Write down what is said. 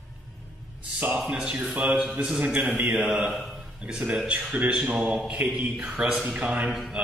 Softness to your fudge. This isn't gonna be a, like I said, that traditional cakey, crusty kind.